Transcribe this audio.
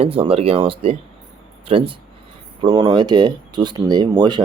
Friends అందరికీ నమస్తే. Friends ఇప్పుడు మనం అయితే చూస్తుంది మోషే.